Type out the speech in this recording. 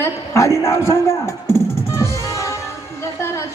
आधी नाव सांगा. सुजाता.